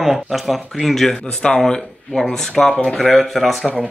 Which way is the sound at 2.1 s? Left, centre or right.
Centre.